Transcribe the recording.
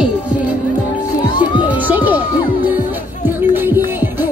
Shake it.